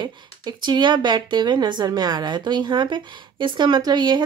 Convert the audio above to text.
एक चिड़िया बैठते हुए नजर में आ रहा है। तो यहाँ पे इसका मतलब ये है।